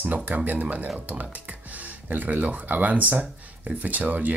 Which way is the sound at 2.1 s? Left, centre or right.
Right.